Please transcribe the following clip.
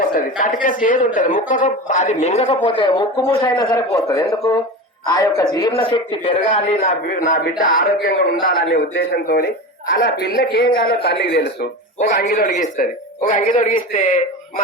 వస్తుంది. కటిక చేదు ఉంటది, ముక్కకు అది మింగకపోతే ముక్కు మూసైనా సరే పోతుంది. ఎందుకు? ఆ యొక్క జీర్ణశక్తి పెరగాలి, నా బిడ్డ ఆరోగ్యంగా ఉండాలనే ఉద్దేశంతో. అలా పిల్లకి ఏం కాలో తల్లికి తెలుసు. ఒక అంగి తొడిగిస్తుంది. ఒక అంగి తొడిగిస్తే.